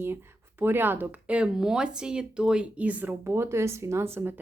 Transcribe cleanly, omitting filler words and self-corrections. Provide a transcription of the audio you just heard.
В порядок емоції, то й із роботою, з фінансами.